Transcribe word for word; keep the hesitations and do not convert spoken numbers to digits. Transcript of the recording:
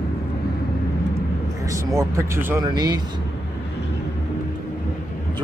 Here's some more pictures underneath.